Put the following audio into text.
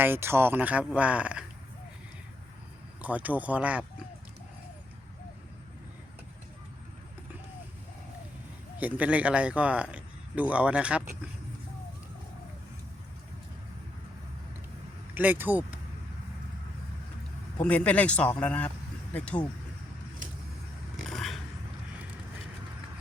ทองนะครับว่า ขอโชคขอลาบ เห็นเป็นเลขอะไรก็ดูเอานะครับ เลขทูบผมเห็นเป็นเลข2แล้วนะครับ เลขทูบ